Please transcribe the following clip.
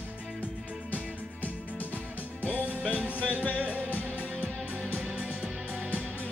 Convéncete.